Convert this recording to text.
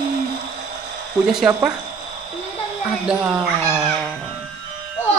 Punya siapa? Adam.